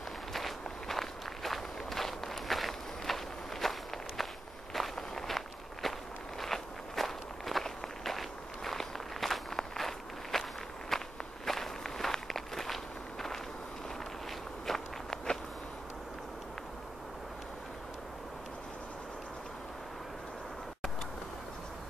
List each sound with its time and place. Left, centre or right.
0.3 s walk: centre
14.7 s walk: centre